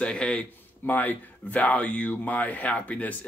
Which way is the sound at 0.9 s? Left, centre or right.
Left.